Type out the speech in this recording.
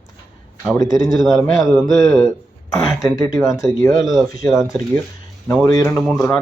அப்படி தெரிஞ்சிருந்தாலுமே அது வந்து டென்டேட்டிவ் ஆன்சர் கீயோ அல்லது அஃபிஷியல் ஆன்சர் கீயோ இன்னும் ஒரு 2-3.